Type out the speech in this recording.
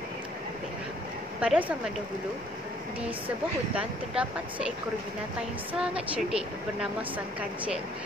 Pada zaman dahulu, di sebuah hutan terdapat seekor binatang yang sangat cerdik bernama Sang Kancil.